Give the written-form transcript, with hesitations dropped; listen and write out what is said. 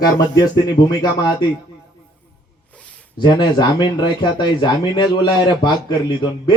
મધ્યસ્થીની ભૂમિકામાં હતી. જેને જામીન રાખ્યા હતા એ જામીને જ ઓલા હારે ભાગ કરી લીધો. બે.